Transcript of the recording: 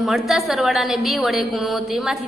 મળતા સરવાળાને 2 વડે ગુણો, તેમાંથી.